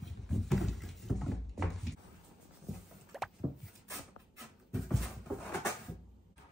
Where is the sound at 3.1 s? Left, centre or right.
Centre.